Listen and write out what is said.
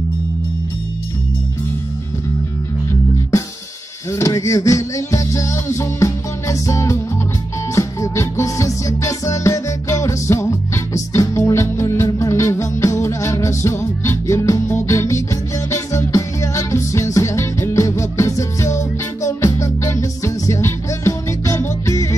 El reggae de la hilacha sonando en el salón, mensaje de conciencia que sale del corazón, estimulando el alma, elevando la razón. Y el humo de mi ganja desafía tu ciencia, eleva percepción, conecta con mi esencia, el único motivo.